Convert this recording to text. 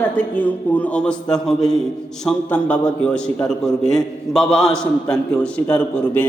কি কোন অবস্থা হবে? সন্তান বাবাকে অস্বীকার করবে, বাবা সন্তানকে অস্বীকার করবে।